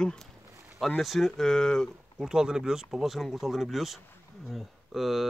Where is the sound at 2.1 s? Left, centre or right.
Centre.